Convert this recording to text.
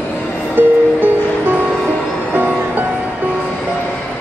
(no speech)